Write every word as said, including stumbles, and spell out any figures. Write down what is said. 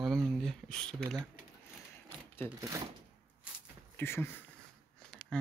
Indi üstü belə. Bir dəqiqə düşüm.